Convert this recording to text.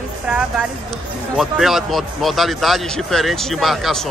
Para vários grupos. Modalidades diferentes de embarcações.